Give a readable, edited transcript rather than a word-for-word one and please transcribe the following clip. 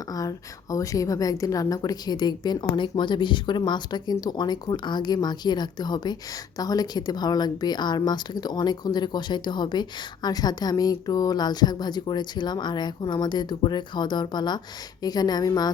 আর অবশ্যই এইভাবে একদিন রান্না করে খেয়ে দেখবেন, অনেক মজা। বিশেষ করে মাছটা কিন্তু অনেকক্ষণ আগে মাখিয়ে রাখতে হবে, তাহলে খেতে ভালো লাগবে। আর মাছটা কিন্তু অনেকক্ষণ ধরে কষাইতে হবে। আর সাথে আমি একটু লাল শাক ভাজি করেছিলাম। আর এখন আমাদের দুপুরের খাওয়া দাওয়ার পালা। এখানে আমি মাছ।